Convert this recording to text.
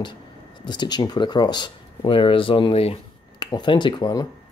the stitching put across. Whereas on the authentic one,